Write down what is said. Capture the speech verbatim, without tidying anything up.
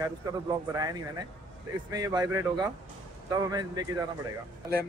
यार उसका तो ब्लॉग बनाया नहीं मैंने, तो इसमें ये वाइब्रेट होगा तब हमें लेके जाना पड़ेगा। पहले।